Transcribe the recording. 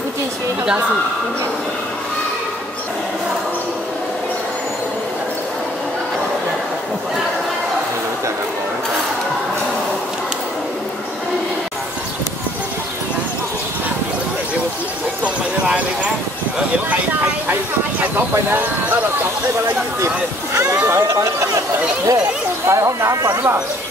မိသားစု ไม่รู้จักกัน ผมส่งไปในไลน์เลยนะแล้วเดี๋ยวใครล็อกไปนะถ้าเราสองให้วันละ20 ไป ไปห้องน้ำก่อนหรือเปล่า?